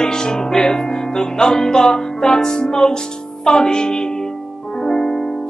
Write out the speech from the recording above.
With the number that's most funny.